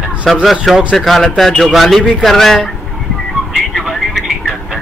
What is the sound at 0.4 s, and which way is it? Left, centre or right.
Speech, centre.